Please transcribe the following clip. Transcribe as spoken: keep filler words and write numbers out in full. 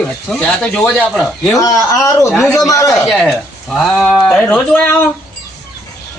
ત્યાં તો જોવો જ આપણે. એવું? આ આ રોજનું છે મારે. હા. તમે રોજ હોય આવો?